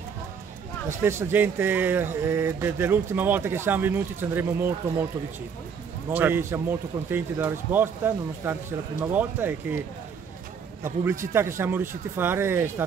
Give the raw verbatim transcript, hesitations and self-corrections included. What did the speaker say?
La stessa gente eh, de- dell'ultima volta che siamo venuti ci andremo molto molto vicino. Noi Certo. siamo molto contenti della risposta, nonostante sia la prima volta, e che la pubblicità che siamo riusciti a fare è stata